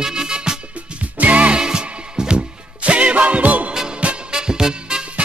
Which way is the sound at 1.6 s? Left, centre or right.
Centre.